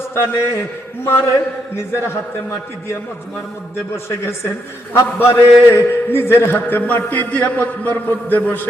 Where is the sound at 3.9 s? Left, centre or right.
Left.